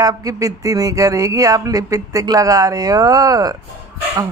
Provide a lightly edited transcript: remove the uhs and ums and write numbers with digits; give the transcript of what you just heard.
आपकी पित्ती नहीं करेगी, आप लिपस्टिक लगा रहे हो।